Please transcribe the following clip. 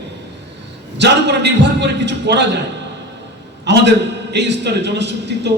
যার উপরে নির্ভর করে কিছু করা যায়। আমাদের এই স্তরে জনশক্তি তো।